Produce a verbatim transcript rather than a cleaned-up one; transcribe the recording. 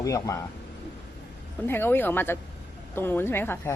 วิ่งออกมา คนแทงก็วิ่งออกมาจากตรงนู้นใช่ไหมคะ ใช่